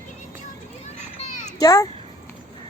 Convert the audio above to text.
Gel.